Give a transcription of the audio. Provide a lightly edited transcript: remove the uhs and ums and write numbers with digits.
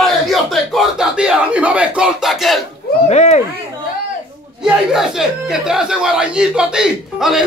De Dios te corta a ti, a la misma vez corta a aquel. Amén. Y hay veces que te hacen un arañito a ti. Aleluya.